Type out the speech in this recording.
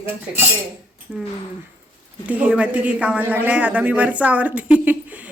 तिघी तिघी कामाला लागले. आता मी वरचा आवरती.